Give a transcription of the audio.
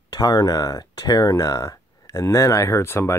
Terna, Terna. And then I heard somebody